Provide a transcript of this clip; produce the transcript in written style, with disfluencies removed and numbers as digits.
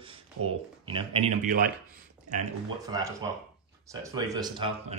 or, you know, any number you like, and it will work for that as well. So it's very versatile and